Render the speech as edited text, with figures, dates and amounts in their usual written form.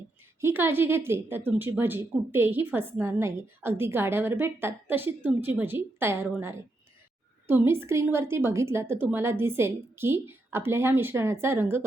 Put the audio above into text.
ही काळजी घेतली तर तुमची भजी कुठेही फसणार नाही. अगदी गाड्यावर भेटतात तशीच तुमची भजी तयार होणार आहे. तुम्ही स्क्रीनवरती बघितलं तर तुम्हाला दिसेल की आपल्या ह्या मिश्रणाचा रंग.